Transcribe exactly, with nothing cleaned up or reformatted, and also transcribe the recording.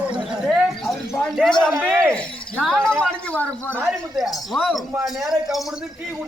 டேய், டேய் தம்பி, நானும் மடிஞ்சு வர போறேன். மாரிமுத்து, ஓ. சும்மா நேரம் கம்முனு டீ.